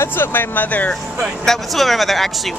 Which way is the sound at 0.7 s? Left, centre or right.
Left.